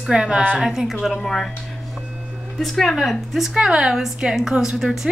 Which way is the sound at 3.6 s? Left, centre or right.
Centre.